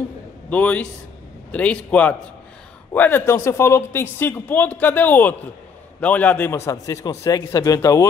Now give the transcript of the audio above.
2, 3, 4. Ué, Netão, você falou que tem 5 pontos, cadê o outro? Dá uma olhada aí, moçada. Vocês conseguem saber onde tá o outro?